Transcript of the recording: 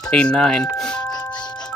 Pay 9.